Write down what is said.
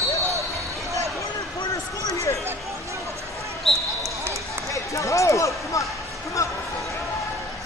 Corner, score here. Hey, tell explode. Come on, come on.